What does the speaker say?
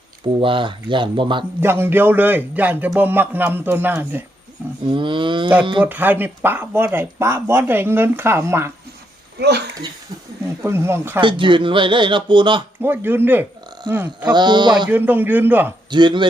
ปู่ว่าย่านบ่มัก อย่างเดียวเลย ย่านจะบ่มักนำตัวหน้าเนี่ย แต่ตัวท้ายนี่ปะบ่ได้ ปะบ่ได้ เงินค่าหมาก เพิ่นห่วงค่า คือยืนไว้เลยเนาะปู่เนาะ โอ้ ยืนดิ ถ้าปู่ว่ายืนต้องยืนด้วย ยืนไว้